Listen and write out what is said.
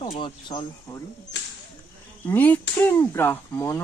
বৎসল হৰি নিকৃন ব্ৰাহ্মণ।